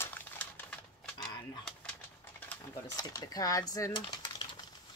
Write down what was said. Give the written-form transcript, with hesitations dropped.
And I'm going to stick the cards in.